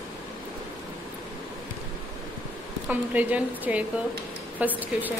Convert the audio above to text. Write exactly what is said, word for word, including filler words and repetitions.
Comparison check. First question.